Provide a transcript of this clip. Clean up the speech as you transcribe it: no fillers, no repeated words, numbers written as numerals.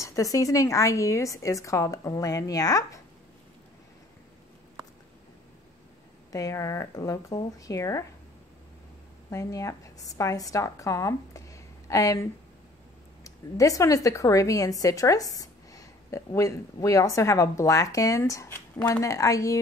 The seasoning I use is called Lagniappe. They are local here. Lagniappespice.com. This one is the Caribbean Citrus. We also have a blackened one that I use.